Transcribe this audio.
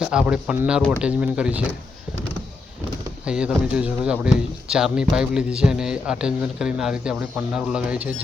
આપણે પન્નારું અટેચમેન્ટ કરી છે. અહીંયા તમે જોઈ શકો છો, આપણે ચારની પાઇપ લીધી છે અને અટેચમેન્ટ કરીને આ રીતે આપણે પન્નારું લગાવી છે.